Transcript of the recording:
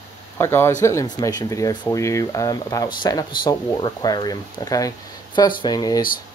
Hi guys, little information video for you about setting up a saltwater aquarium. Okay, first thing is